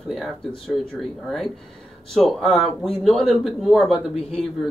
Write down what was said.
After the surgery, all right? So we know a little bit more about the behavior.